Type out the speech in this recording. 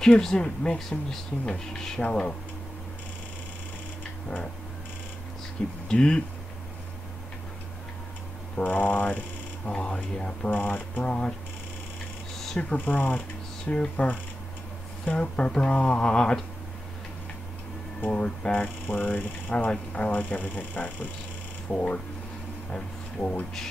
Gives him, makes him distinguished. Shallow. Alright. Let's keep deep. Broad. Oh yeah, broad, broad. Super broad. Super, super broad. Forward, backward. I like everything backwards. Forward. I'm forward.